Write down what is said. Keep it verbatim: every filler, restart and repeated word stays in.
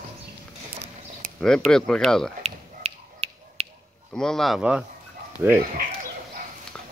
Vem, preto, pra casa. Vamos lá, vá. Vem.